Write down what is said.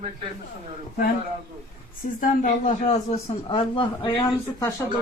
Hürmetlerimi sunuyorum. Allah razı olsun. Sizden de Allah razı olsun. Allah ayağınızı taşa.